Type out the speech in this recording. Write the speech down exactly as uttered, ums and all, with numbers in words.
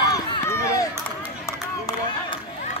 Número, número.